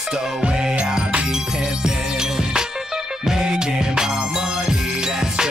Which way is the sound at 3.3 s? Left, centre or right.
Right.